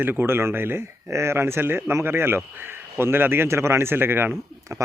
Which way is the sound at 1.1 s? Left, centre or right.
Right.